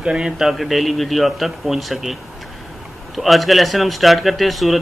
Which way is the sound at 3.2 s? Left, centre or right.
Centre.